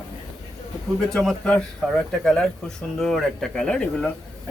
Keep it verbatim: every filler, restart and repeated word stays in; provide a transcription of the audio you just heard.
তো খুবই চমৎকার আরও একটা কালার, খুব সুন্দর একটা কালার এগুলো।